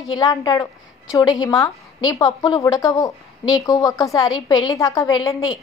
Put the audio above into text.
ఇలా అంటాడు, చూడు హిమ, నీ పప్పులు ఉడకవు, నీకు ఒక్కసారి పెళ్లి దాకా వెళ్ళింది.